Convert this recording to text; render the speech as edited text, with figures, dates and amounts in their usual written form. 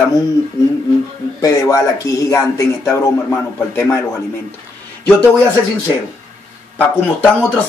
Un pedebal aquí gigante en esta broma, hermano, para el tema de los alimentos. Yo te voy a ser sincero, para como están otras